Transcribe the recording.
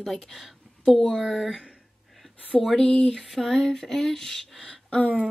Like 4:45-ish.